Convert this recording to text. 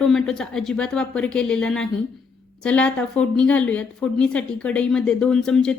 टोमॅटोचा अजिबात वापर केलेला नाही. चला आता फोडणी घालूयात. फोडणीसाठी कढईमध्ये 2 चमचे.